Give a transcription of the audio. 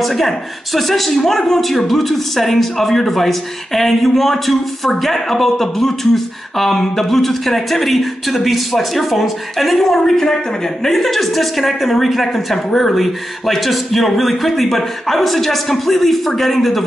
Again. So essentially you want to go into your Bluetooth settings of your device and you want to forget about the Bluetooth connectivity to the Beats Flex earphones, and then you want to reconnect them again. Now you can just disconnect them and reconnect them temporarily, like just, you know, really quickly, but I would suggest completely forgetting the device.